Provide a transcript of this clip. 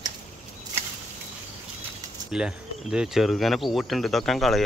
ഇല്ല, ഇത് ചെറുങ്ങനെ പൂവിട്ടുണ്ട്, ഇതൊക്കെ കളയുക.